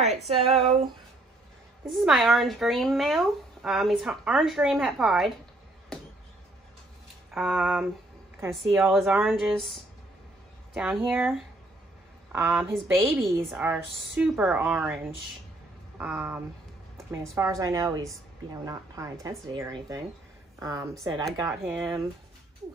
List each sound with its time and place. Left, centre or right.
0.6 s a sound: right
1.9 s speech: centre
7.3 s a woman's voice: centre
17.4 s a woman's voice: centre